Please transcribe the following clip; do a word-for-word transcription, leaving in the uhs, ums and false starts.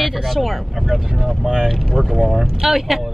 Storm. I forgot to turn off my work alarm. Oh yeah.